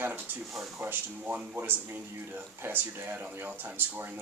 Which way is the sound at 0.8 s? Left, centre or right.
Right.